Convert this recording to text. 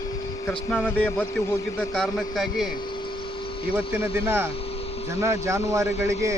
ಕೃಷ್ಣಾ ನದಿಯ ಬತ್ತಿ ಹೋಗಿದ್ದ ಕಾರಣಕ್ಕಾಗಿ ಇವತ್ತಿನ ದಿನ ಜನ ಜಾನುವಾರುಗಳಿಗೆ.